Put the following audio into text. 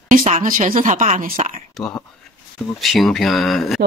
那三个全是他爸那色儿，多好，都平平安安。